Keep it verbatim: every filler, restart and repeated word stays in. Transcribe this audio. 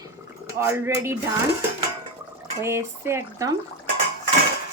Already done হয়ে এসছে একদম।